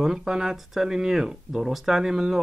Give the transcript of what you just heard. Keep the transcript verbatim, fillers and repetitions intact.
قناة تالي نيو، دروس تعليم اللغة.